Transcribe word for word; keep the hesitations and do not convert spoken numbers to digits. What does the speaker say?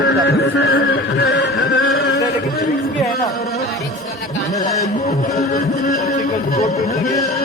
लेकिन रिस्क भी है ना। हाँ, रिक्स वाला काम। रोड लगे।